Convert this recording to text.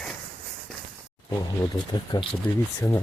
Погода така, подивіться на.